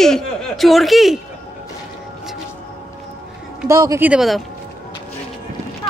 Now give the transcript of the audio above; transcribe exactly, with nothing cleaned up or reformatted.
চোর কি? দাও ওকে, কি দেবো দাও।